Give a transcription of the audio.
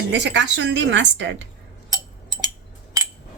দেশে কাসুন্দি মাস্টার্ড।